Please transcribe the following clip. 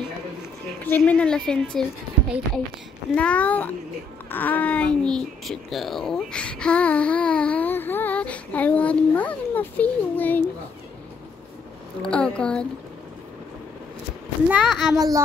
Criminal offensive. Right, now I need to go. Ha ha ha ha. I want more my feeling. Oh God. Now I'm alone.